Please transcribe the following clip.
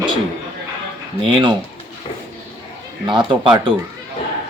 నుంచి నేను నాతో పాటు.